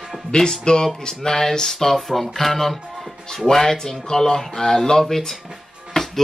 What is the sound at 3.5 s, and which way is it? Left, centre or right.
Speech, centre.